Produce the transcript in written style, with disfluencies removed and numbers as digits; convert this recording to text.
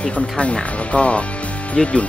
ที่ค่อนข้างหนาแล้วก็ยืดหยุ่น